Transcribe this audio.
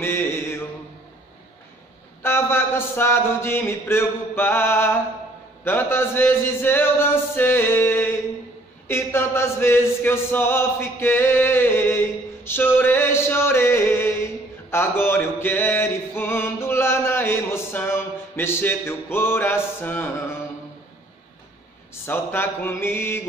Meu. Tava cansado de me preocupar. Tantas vezes eu dancei e tantas vezes que eu só fiquei. Chorei, chorei. Agora eu quero ir fundo lá na emoção, mexer teu coração, saltar comigo.